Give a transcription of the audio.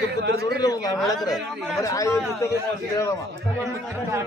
ಕೂತಿರ್ ನೋಡ್ರಿ ನಾವು ಹೇಳಿದ್ರೆ ಬರೀ ಆಯಿ ಮುಚ್ಚೋದು ಹೇಳವ.